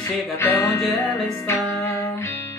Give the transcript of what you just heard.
Chega até onde ela está.